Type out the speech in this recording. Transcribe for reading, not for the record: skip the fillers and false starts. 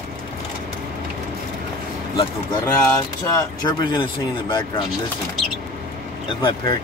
La cucaracha. Chirpy's gonna sing in the background. Listen. That's my parakeet.